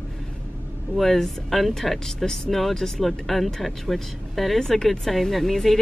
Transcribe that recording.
Was untouched. The snow just looked untouched, which that is a good sign. That means they